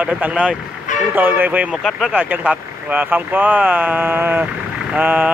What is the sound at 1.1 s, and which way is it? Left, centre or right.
Speech, right.